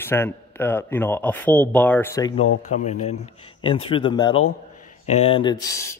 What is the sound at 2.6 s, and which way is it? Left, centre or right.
A man's voice, left.